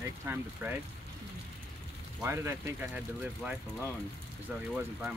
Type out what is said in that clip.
Make time to pray? Why did I think I had to live life alone as though he wasn't by